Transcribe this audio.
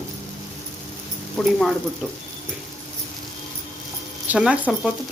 ಪುಡಿ ಮಾಡಿಬಿಟ್ಟು ಚೆನ್ನಾಗಿ ಸ್ವಲ್ಪ ಹೊತ್ತು.